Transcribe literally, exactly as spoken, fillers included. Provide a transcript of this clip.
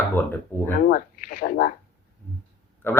ด่วนแต่ปูไหม หางวดว่าซั่นว่า กำ